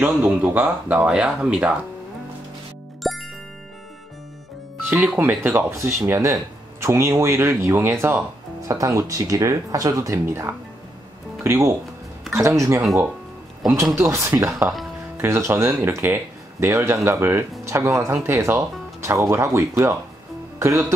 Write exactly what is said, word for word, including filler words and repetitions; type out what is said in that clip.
이런 농도가 나와야 합니다. 실리콘 매트가 없으시면은 종이 호일을 이용해서 사탕 굳히기를 하셔도 됩니다. 그리고 가장 중요한 거, 엄청 뜨겁습니다. 그래서 저는 이렇게 내열 장갑을 착용한 상태에서 작업을 하고 있고요. 그래도